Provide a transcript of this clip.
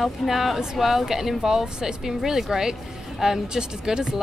Helping out as well, getting involved, so it's been really great, just as good as the